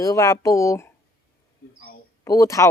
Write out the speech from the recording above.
รือว่าปู่เฒ่า